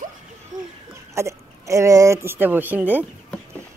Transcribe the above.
Hadi. Evet işte bu. Şimdi.